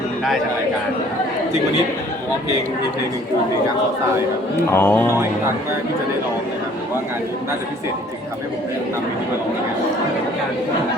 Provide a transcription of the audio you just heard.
ได้จากรายการ จริงวันนี้ผมเอาเพลงมีเพลงหนึ่งคือเพลงยามเช้าทรายครับ อ๋อ น้อยครั้งมากที่จะได้ร้องนะครับแต่ว่างานนี้น่าจะพิเศษจริงๆทำให้ผมได้นำเพลงนี้มาร้องในงาน การ